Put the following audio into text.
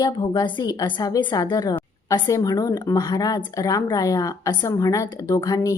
भोगासी असावे सादर. असे म्हणून महाराज रामराया असं म्हणत दोघांनी.